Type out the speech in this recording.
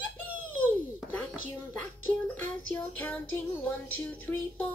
Yippee! Vacuum, vacuum as you're counting. 1, 2, 3, 4.